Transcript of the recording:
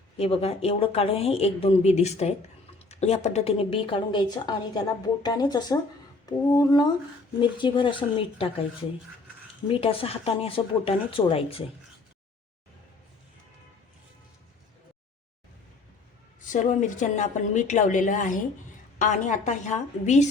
हे बघा, एवढं काढून हे एक दोन बी दिसत आहेत. या पद्धतीने बी काढून घ्यायचं आणि त्याला बोटानेच असं पूर्ण मिरचीभर असं मीठ टाकायचं आहे. मीठ असं हाताने असं बोटाने चोळायचं आहे. सर्व मिरच्यांना आपण मीठ लावलेलं आहे आणि आता ह्या 20